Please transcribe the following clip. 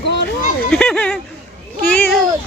কি?